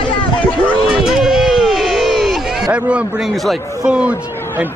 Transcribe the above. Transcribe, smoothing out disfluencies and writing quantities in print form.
Everyone brings like food and